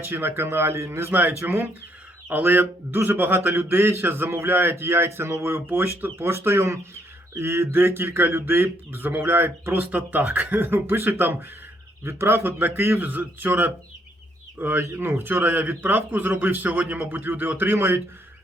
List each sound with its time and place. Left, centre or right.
0.0 s a man's voice: right
2.3 s a man's voice: right
3.5 s a man's voice: right
8.9 s a man's voice: right
9.9 s a man's voice: right